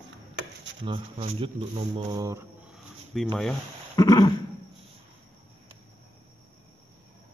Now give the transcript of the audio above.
Nah, lanjut untuk nomor 5 ya.